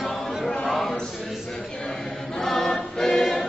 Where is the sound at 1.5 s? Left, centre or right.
Centre.